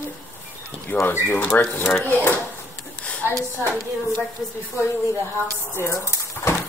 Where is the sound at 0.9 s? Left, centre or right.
Left.